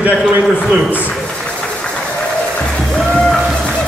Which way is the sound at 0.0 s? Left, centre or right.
Right.